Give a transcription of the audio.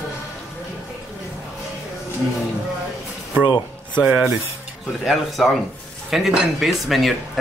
Bro, sei ehrlich. Soll ich ehrlich sagen? Kennt ihr den Biss, wenn ihr